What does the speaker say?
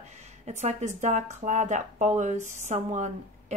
It's like this dark cloud that follows someone.